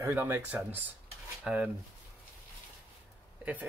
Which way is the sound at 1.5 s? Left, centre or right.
Centre.